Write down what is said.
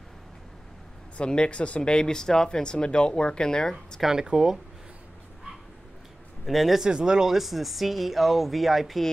It's a mix of some baby stuff and some adult work in there. It's kind of cool. And then this is a CEO VIP.